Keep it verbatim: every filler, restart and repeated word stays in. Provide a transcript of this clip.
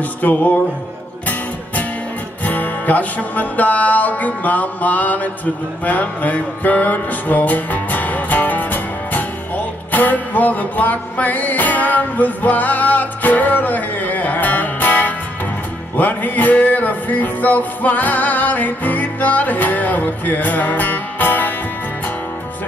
Store. Cash him and I'll give my money to the man named Curtis Loew. Old Kurt was a black man with white curly hair. When he had a fifth of fun, he did not have a care.